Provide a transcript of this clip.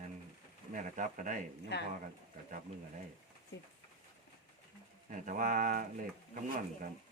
แม่ก็จับก็ได้โยมพ่อก็จับมือก็ได้ แต่ว่าเลขคำนวณก็